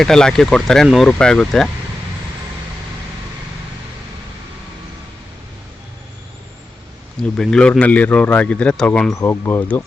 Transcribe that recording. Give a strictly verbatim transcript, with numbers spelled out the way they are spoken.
ರೇಟಲ್ಲಿ ಹಾಕಿ ಕೊಡ್ತಾರೆ, ನೂರು ರೂಪಾಯಿ ಆಗುತ್ತೆ. ನೀವು ಬೆಂಗಳೂರಿನಲ್ಲಿರೋರಾಗಿದ್ದರೆ ತೊಗೊಂಡು ಹೋಗ್ಬೋದು.